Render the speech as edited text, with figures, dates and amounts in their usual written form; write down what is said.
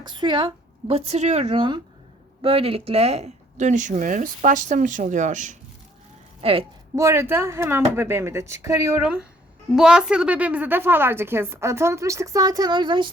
Suya batırıyorum. Böylelikle dönüşümümüz başlamış oluyor. Evet. Bu arada hemen bu bebeğimi de çıkarıyorum. Bu Asyalı bebeğimizi defalarca kez tanıtmıştık zaten. O yüzden hiç